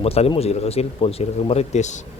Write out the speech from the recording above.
Mata nimo sige kag cellphone, sige kag marites.